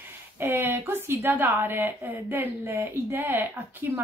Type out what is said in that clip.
Così da dare delle idee a chi